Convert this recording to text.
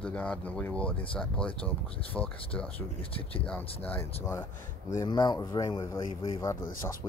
The garden, I've only watered inside polytunnel because it's forecast to absolutely tip it down tonight and tomorrow. And the amount of rain we've had this last